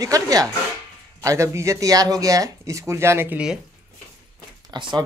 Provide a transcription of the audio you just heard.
Cut गया। इधर बीजे तैयार हो गया है स्कूल जाने के लिए। और सब।